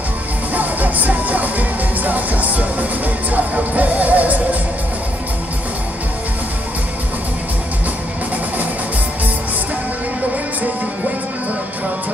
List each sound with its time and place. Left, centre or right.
0.6 s music: right